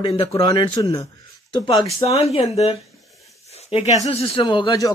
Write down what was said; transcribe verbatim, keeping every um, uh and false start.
In the Quran and Sunnah. तो पाकिस्तान के अंदर एक ऐसा सिस्टम होगा जो।